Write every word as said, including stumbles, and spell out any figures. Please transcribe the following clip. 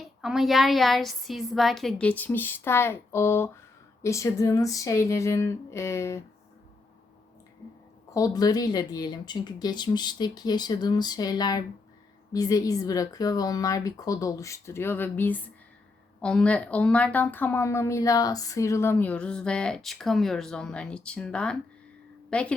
Ama yer yer siz belki de geçmişte o yaşadığınız şeylerin e, kodlarıyla diyelim. Çünkü geçmişteki yaşadığımız şeyler bize iz bırakıyor ve onlar bir kod oluşturuyor ve biz onlar, onlardan tam anlamıyla sıyrılamıyoruz ve çıkamıyoruz onların içinden. Belki